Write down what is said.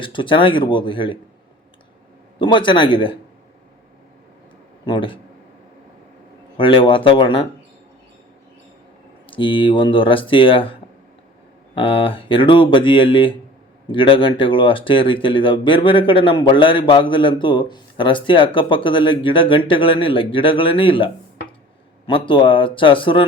ಎಷ್ಟು ಚೆನ್ನಾಗಿರ್ಬೋದು ಹೇಳಿ. ತುಂಬ ಚೆನ್ನಾಗಿದೆ ನೋಡಿ, ಒಳ್ಳೆಯ ವಾತಾವರಣ. ಈ ಒಂದು ರಸ್ತೆಯ ಎರಡೂ ಬದಿಯಲ್ಲಿ ಗಿಡಗಂಟೆಗಳು ಅಷ್ಟೇ ರೀತಿಯಲ್ಲಿದ್ದಾವೆ. ಬೇರೆ ಬೇರೆ ಕಡೆ ನಮ್ಮ ಬಳ್ಳಾರಿ ಭಾಗದಲ್ಲಂತೂ ರಸ್ತೆಯ ಅಕ್ಕಪಕ್ಕದಲ್ಲೇ ಗಿಡ ಗಂಟೆಗಳನ್ನೇ ಇಲ್ಲ, ಗಿಡಗಳನ್ನೇ ಇಲ್ಲ. ಮತ್ತು ಹಚ್ಚ ಹಸಿರು.